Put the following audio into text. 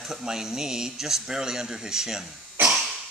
Put my knee just barely under his shin.